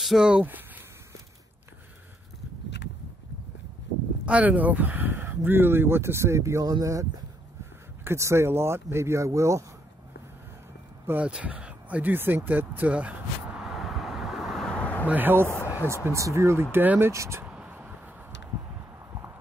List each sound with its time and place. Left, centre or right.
0.0 s speech: centre
4.3 s speech: centre; by 6.6 s right
6.6 s speech: right
11.1 s speech: centre
13.7 s vehicle: centre
14.7 s a sound: centre
15.0 s speech: right
16.7 s speech: right
17.1 s speech: right
17.5 s a sound: centre